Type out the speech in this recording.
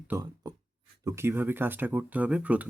আঁকবো। তো কীভাবে কাজটা করতে হবে? প্রথমে।